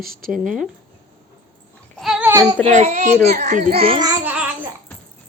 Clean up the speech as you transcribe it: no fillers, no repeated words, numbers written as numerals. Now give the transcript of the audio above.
ಅಷ್ಟೇ. ನಂತರ ಅಕ್ಕಿ ರೊಟ್ಟಿಗೆ.